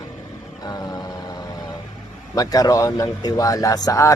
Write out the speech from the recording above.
Magkaroon ng tiwala sa